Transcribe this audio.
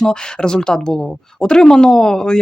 Результат було отримано.